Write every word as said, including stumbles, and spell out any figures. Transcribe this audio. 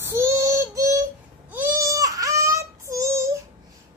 C D E F G.